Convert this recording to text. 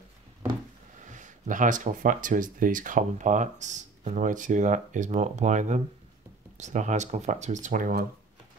And the highest common factor is these common parts, and the way to do that is multiplying them. So the highest common factor is 21.